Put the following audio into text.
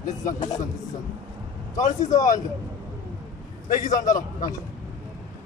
Lezi zandla, lezi zandla, lezi zandla. Gcwalisa izandla. Beka izandla la kanje.